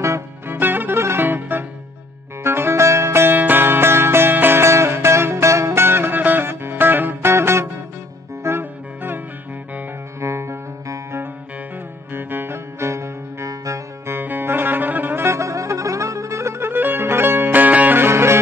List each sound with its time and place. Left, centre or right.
0.0 s music: right
0.6 s music: right
4.6 s music: right
5.9 s music: right
10.2 s music: right
12.1 s music: right
14.1 s music: right
15.2 s music: right